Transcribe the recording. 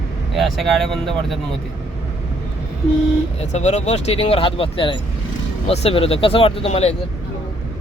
हे अशा गाड्या बंद पडतात मध्ये. याचा बरोबर स्टेरिंगवर हात बसलेला आहे. मस्त फिरवतो. कसं वाटतं तुम्हाला याचं?